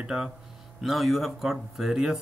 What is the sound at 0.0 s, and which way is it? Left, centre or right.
Speech, centre.